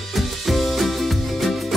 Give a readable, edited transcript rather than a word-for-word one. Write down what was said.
(no speech)